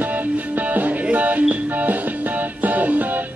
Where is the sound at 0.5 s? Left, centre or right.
Right.